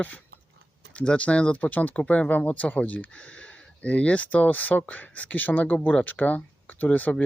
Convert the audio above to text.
Zaczynając od początku, powiem Wam, o co chodzi. Jest to sok z kiszonego buraczka, który sobie